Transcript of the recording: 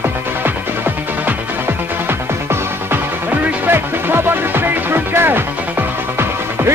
And respect to Club on the stage from Gaz.